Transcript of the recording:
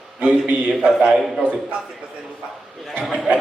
USB แฟลชไดรฟ์ Windows 10 90%รู้ป่ะ